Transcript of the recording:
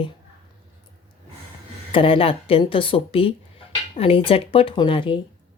करायला अत्यंत सोपी आणि झटपट होणारी.